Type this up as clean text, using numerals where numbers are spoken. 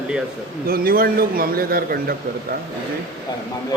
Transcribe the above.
आसा. निवडणूक मामलेदार कंडक्ट करता हेजी.